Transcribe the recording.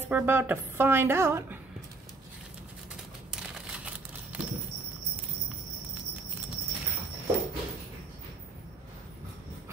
We're about to find out.